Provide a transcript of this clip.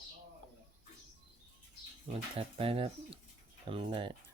วันถัดไปนะครับทำได้